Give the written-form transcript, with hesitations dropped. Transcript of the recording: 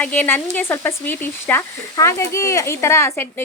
ಹಾಗೆ ನನಗೆ ಸ್ವಲ್ಪ ಸ್ವೀಟ್ ಇಷ್ಟ, ಹಾಗಾಗಿ ಈ ಥರ ಸೆಟ್.